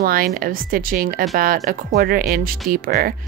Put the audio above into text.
Line of stitching about a 1/4 inch deeper.